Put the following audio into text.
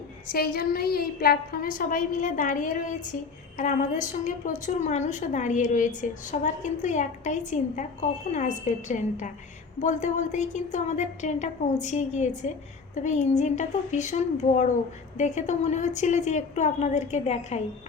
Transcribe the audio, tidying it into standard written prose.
সেই জন্যই এই প্ল্যাটফর্মে সবাই মিলে দাঁড়িয়ে রয়েছি। আর আমাদের সঙ্গে প্রচুর মানুষও দাঁড়িয়ে রয়েছে। সবার কিন্তু একটাই চিন্তা, কখন আসবে ট্রেনটা। বলতে বলতেই কিন্তু আমাদের ট্রেনটা পৌঁছিয়ে গিয়েছে। তবে ইঞ্জিনটা তো ভীষণ বড়, দেখে তো মনে হচ্ছিল যে একটু আপনাদেরকে দেখাই।